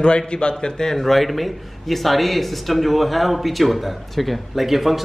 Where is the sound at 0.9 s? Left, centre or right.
Centre.